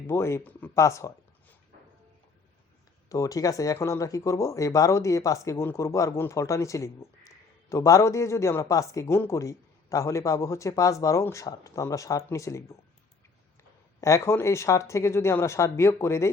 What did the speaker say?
এই 5 হয়। তো ঠিক আছে, এখন আমরা কি করব, এই 12 দিয়ে 5কে গুণ করব আর গুণফলটা নিচে লিখব। তো 12 দিয়ে যদি আমরা 5কে গুণ করি তাহলে পাবো হচ্ছে 5 12 60। তো আমরা 60 নিচে লিখব। এখন এই 60 থেকে যদি আমরা 60 বিয়োগ করে দেই।